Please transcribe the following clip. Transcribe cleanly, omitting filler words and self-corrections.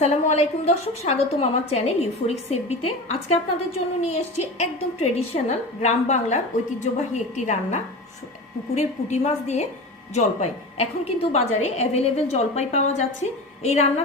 আসসালামু আলাইকুম দর্শক, স্বাগতম আমার চ্যানেল ইউফোরিক সেব্বিতে। আজকে আপনাদের জন্য নিয়ে এসেছি একদম ট্রেডিশনাল গ্রাম বাংলার ঐতিহ্যবাহী একটি রান্না, পুকুরের পুঁটি মাছ দিয়ে জলপাই। এখন কিন্তু বাজারে অ্যাভেলেবেল জলপাই পাওয়া যাচ্ছে। এই রান্না।